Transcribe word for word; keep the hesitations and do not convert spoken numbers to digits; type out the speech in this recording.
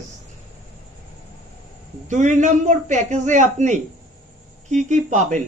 দুই নম্বর প্যাকেজে আপনি কি কি পাবেন?